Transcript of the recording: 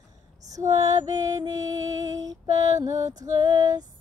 Sois béni par notre